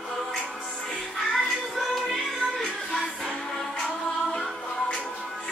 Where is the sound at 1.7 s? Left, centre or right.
Centre.